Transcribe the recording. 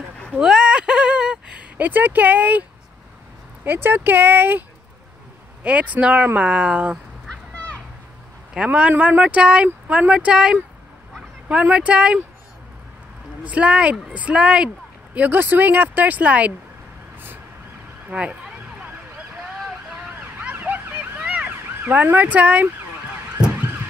It's okay. It's okay. It's normal. Come on, one more time. One more time. One more time. Slide, slide. You go swing after slide. Right. One more time.